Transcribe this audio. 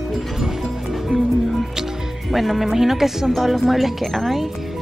Bueno, me imagino que esos son todos los muebles que hay.